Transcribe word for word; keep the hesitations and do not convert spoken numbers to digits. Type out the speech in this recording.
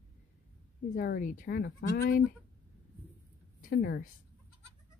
He's already trying to find to nurse.